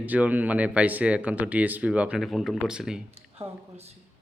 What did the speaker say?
জন মানে পাইছে এখন তো ডিএসপি বা আপনার ফোন টোন করছে নি? হ্যাঁ, করছি।